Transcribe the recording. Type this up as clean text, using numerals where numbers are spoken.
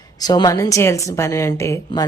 so మనం చేయాల్సిన పని అంటే మన